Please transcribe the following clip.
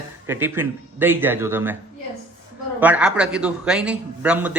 કે ટિફિન દઈ જાજો તમે. પણ આપણે કીધું કઈ નહીં, બ્રહ્મદેવ.